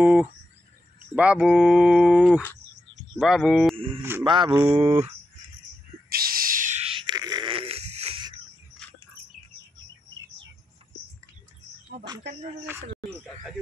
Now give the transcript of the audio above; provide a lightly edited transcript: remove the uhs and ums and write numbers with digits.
Babu, babu, babu.